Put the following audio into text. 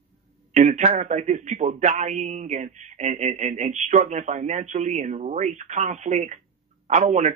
In times like this, people dying and struggling financially and race conflict. I don't want to